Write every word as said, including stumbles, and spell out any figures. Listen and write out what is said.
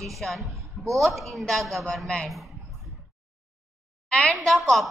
Both in the government and the.